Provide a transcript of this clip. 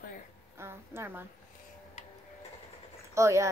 Player. Oh, never mind. Oh yeah.